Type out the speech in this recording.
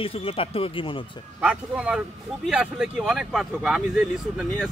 লিচুগুলোর পার্থক্য কি মনে হচ্ছে? পার্থক্য আমার খুবই আসলে কি অনেক পার্থক্য। আমি যে লিচুটা নিয়ে